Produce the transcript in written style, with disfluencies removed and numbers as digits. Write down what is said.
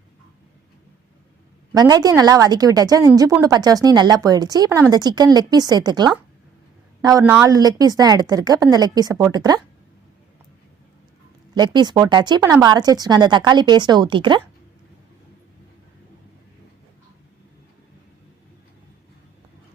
வெங்காயத்தையும் நல்லா வதக்கி விட்டாச்சு. அந்த இஞ்சி பூண்டு பச்சை வாசனையும் நல்லா போயிடுச்சு. இப்போ நம்ம இந்த chicken leg piece சேர்த்துக்கலாம். நான் ஒரு 4 லெக் பீஸ் தான் எடுத்திருக்கேன். இப்போ இந்த லெக் பீஸை போட்டுக்கிறேன். லெக் பீஸ் போட்டாச்சு. இப்போ நம்ம அரைச்சி வச்சிருக்க அந்த தக்காளி பேஸ்ட்டை ஊற்றிக்கிறேன்.